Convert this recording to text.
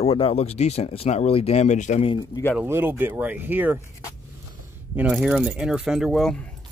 Whatnot looks decent. It's not really damaged. I mean, you got a little bit right here, you know, here on the inner fender well.